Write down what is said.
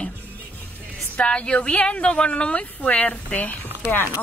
Está lloviendo, bueno, no muy fuerte. Vean, no.